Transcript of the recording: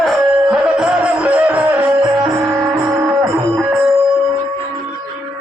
मग.